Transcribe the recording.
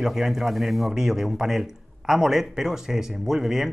Lógicamente no va a tener el mismo brillo que un panel AMOLED, pero se desenvuelve bien.